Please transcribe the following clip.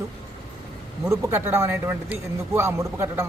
ముడుపు కట్టడం అనేటువంటిది ఎందుకు, ఆ ముడుపు కట్టడం